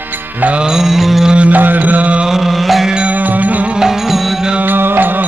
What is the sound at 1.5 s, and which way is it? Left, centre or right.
Music, right.